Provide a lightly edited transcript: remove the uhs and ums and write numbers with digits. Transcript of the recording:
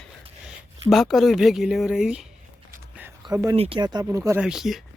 બાકરું ભેગી લેવરાવી, ખબર નહીં ક્યાં તાપણું કરાવીએ.